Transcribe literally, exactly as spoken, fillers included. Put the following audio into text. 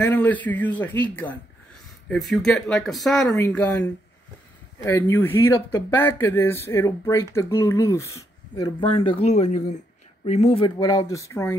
Unless you use a heat gun. If you get like a soldering gun and you heat up the back of this, it'll break the glue loose. It'll burn the glue and you can remove it without destroying.